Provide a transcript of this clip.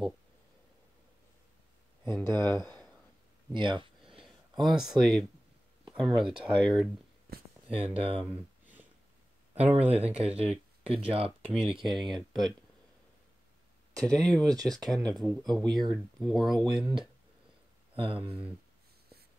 And yeah, honestly, I'm really tired, and I don't really think I did a good job communicating it, but today was just kind of a weird whirlwind.